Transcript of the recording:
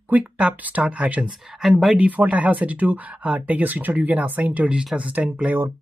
Quick tap to start actions, and by default I have set it to take a screenshot. You can assign to a digital assistant, play or